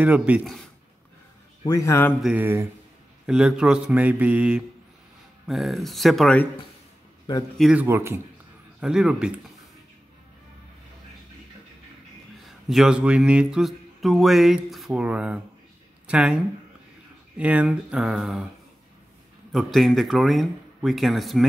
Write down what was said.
Little bit. We have the electrodes maybe separate, but it is working a little bit. Just we need to wait for a time and obtain the chlorine. We can smell.